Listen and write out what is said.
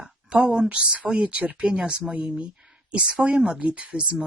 Połącz swoje cierpienia z moimi i swoje modlitwy z moimi.